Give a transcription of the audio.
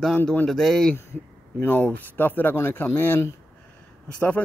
Done during the day, you know, stuff that are going to come in, stuff like